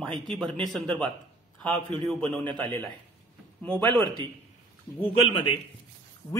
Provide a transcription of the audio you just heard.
माहिती भरण्यासंदर्भात हा व्हिडिओ बनवण्यात आलेला आहे. मोबाईलवरती गुगलमध्ये.